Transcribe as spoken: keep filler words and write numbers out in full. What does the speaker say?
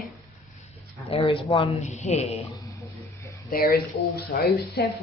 There is one here. There is also several.